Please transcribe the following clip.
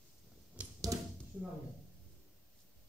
Hop, je Marion.